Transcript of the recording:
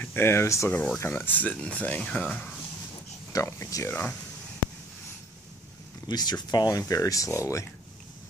Yeah, we're still gonna work on that sitting thing, huh? Don't we, kiddo? At least you're falling very slowly.